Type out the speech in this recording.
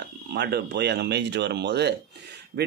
மாட்டு போய் அங்கே மேய்ஞ்சிட்டு வரும்போது.